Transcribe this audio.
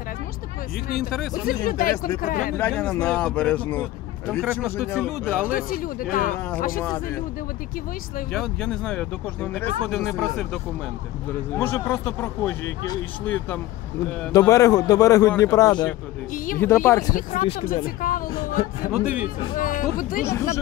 Можете пояснити? Їхній інтерес, Оцих людей Інтерес не конкретно. Я потрапляння на не знаю набережну, конкретно, хто ці люди, але Хто ці люди, так. А що це за громади. люди, от, які вийшли? Я не знаю, я до кожного не підходив, Інтереси дуже не просив документи. Може, просто прохожі, які йшли там До берегу Дніпра, парк або ще да. кудись. І їм Гідропарк їх раптом трішки далі. зацікавило от, Ну дивіться, тут будинок на дуже.